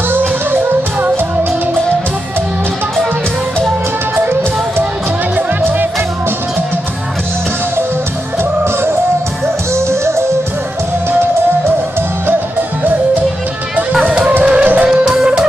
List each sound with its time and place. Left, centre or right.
0.1 s music: right
9.8 s music: right
14.4 s music: right
15.0 s music: centre